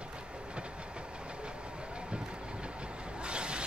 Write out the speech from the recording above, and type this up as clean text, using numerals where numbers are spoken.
(no speech)